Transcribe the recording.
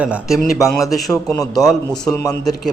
না, তেমনি বাংলাদেশেও কোনো দল মুসলমানদেরকে।